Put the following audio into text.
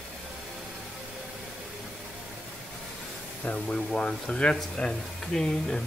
And we want red and green and